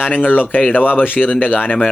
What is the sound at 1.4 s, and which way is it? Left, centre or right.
Speech, left.